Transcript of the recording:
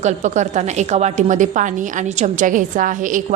संकल्प करताना एका वाटीमध्ये पाणी आणि चमचा घ्यायचा आहे. एक.